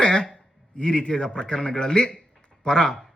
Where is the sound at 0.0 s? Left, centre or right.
Left.